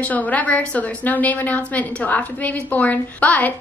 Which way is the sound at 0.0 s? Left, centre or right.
Centre.